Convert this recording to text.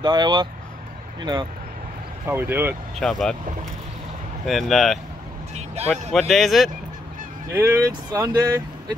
Daiwa. You know how we do it. Ciao, bud. And what day is it? Dude, it's Sunday. It's